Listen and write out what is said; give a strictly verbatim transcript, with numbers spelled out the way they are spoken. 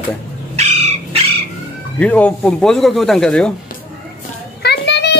ये ओ पोजू को क्यों तंग कर रहे हो? हमने नहीं।